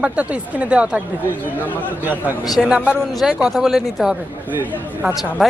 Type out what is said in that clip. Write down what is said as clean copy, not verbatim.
নাম্বারটা তো স্ক্রিনে দেওয়া থাকবে। জি জি, নাম্বার তো দেওয়া থাকবে। সেই নাম্বার অনুযায়ী কথা বলে নিতে হবে। জি জি। আচ্ছা ভাই।